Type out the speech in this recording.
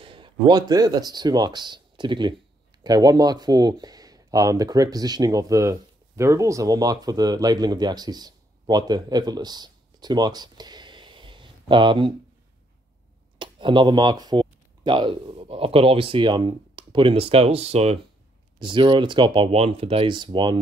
Right there, that's 2 marks, typically. Okay, 1 mark for the correct positioning of the variables and 1 mark for the labeling of the axes. Right there, effortless. 2 marks. Another mark for, I've got to obviously put in the scales. So 0, let's go up by 1 for days, 1.